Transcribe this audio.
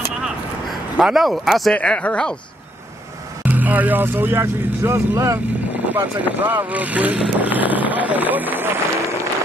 I know. I said at her house. All right, y'all. So we actually just left. We're about to take a drive real quick. I don't know what the fuck.